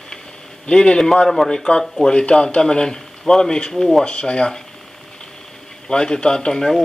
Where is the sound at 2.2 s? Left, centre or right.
Left.